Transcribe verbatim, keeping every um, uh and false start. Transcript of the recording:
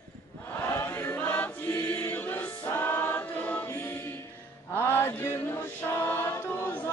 Adieu martyrs de Satory, adieu nos châteaux.